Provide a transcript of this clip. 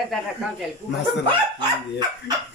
Master.